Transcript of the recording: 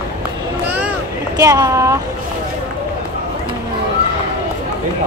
Tia.